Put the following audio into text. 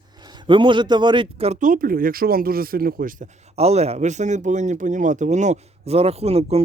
Ви можете варити картоплю, якщо вам дуже сильно хочеться, але ви ж самі повинні розуміти, воно за рахунок.